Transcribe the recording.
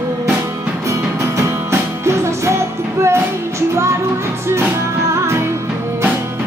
'Cause I set the brain you right away to my head.